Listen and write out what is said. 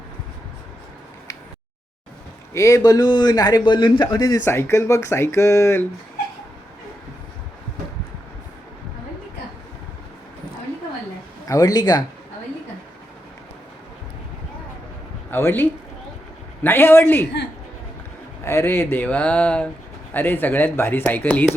ए balloon, अरे balloon जाऊ दे, cycle बघ, सायकल. आवडली का? आवडली का मला? आवडली का? आवडली का? आवडली नाही? आवडली? अरे देवा, अरे सगळ्यात भारी सायकल हीच.